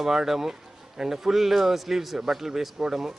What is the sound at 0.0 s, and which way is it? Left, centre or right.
A man's voice, centre.